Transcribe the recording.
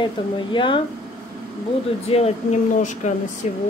Поэтому я буду делать немножко на сегодня.